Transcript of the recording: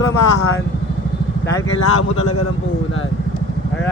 Dramahan dahil kailangan mo talaga ng puhunan.